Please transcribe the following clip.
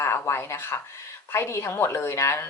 เอาไว้นะคะไพ่ดีทั้งหมดเลยนะ